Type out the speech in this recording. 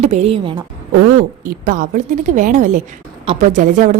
പേരെയും വേണം. ഓ, ഇപ്പൊ അവൾ നിനക്ക് വേണമല്ലേ? അപ്പോൾ ജലജ അവിടെ